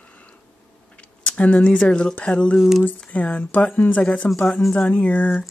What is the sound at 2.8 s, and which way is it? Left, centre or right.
A woman's voice, left.